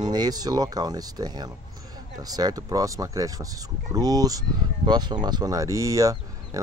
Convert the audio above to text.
Nesse local, nesse terreno, tá certo? Próximo à creche Francisco Cruz, próximo à maçonaria.